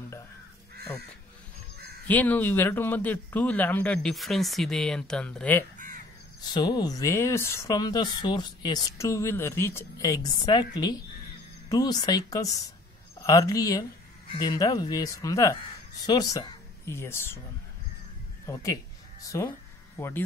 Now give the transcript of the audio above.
Okay, ಏನು ಇವೆರಡರ ಮಧ್ಯೆ two lambda difference ಇದೆ ಅಂತಂದರೆ, so waves from the source S2 will reach exactly two cycles earlier than the waves from the source S1. Okay, so what is